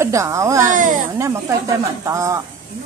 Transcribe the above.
Bedau ah. Ni makai tai mata.